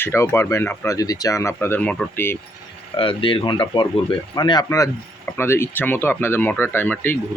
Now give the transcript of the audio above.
সেটাও পারবেন। আপনারা যদি চান আপনাদের মোটরটি 1.5 ঘন্টা পর ঘুরবে, মানে আপনারা আপনাদের ইচ্ছা মতো আপনাদের মোটরের টাইমারটি ঘুরে।